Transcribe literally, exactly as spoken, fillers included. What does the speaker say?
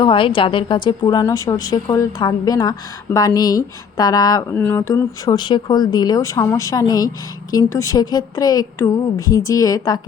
হয়। যাদের কাছে পুরানো সর্ষে খোল থাকবে না বা নেই, তারা নতুন সর্ষে খোল দিলেও সমস্যা নেই, কিন্তু সেক্ষেত্রে একটু ভিজিয়ে তাকে।